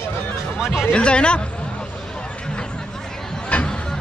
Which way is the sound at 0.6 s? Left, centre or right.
Centre.